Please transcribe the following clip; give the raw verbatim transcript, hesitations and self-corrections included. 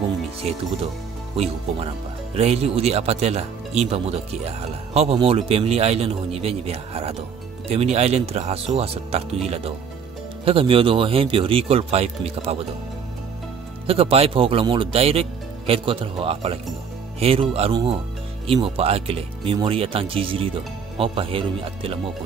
Mi setu budo hui hupo marampa raili udi apatela impa mudo ki hala hopa molu Family Island ho nibe nibe harado Family Island tra haso hasa tartu ila do heka miodo ho hempio recall pipe mi kapabodo heka pipe hokla molu direct headquarter ho apala kindo heru aru ho imo pa akele memory atan jijiri do hopa heru mi atela mo.